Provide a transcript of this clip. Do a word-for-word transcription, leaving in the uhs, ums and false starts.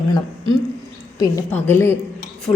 പിന്നെ പകല്.